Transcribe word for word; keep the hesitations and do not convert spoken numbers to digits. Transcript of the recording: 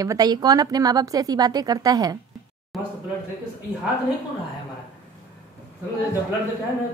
बताइए कौन अपने माँ बाप से ऐसी बातें करता है। मस्त ब्लड देके ये हाथ नहीं खुल रहा है हमारा, समझे? जब ब्लड देके आए ना।